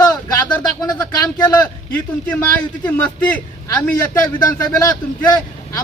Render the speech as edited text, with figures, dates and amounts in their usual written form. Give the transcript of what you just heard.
गाजर दाखवण्याचं काम केलं. ही तुमची महायुतीची मस्ती. आम्ही येत्या विधानसभेला तुमचे.